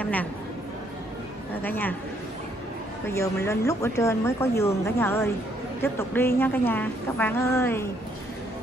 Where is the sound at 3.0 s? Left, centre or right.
Centre.